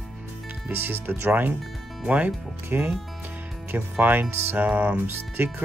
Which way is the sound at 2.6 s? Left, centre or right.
Right.